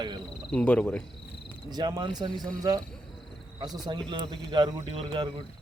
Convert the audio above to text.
लागलेला नव्हता. बरोबर आहे. ज्या माणसाने समजा असं सांगितलं जातं की गारगोटीवर गारगोटी.